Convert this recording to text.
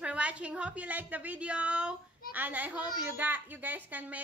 For watching. Hope you like the video, and I hope you guys can make.